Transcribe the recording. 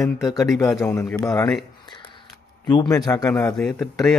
آهن ته ڪڍي پيا اچون انهن کي ٻاهر. هاڻي ڪيوب ۾ ڇا ڪنداسين ته ٽي.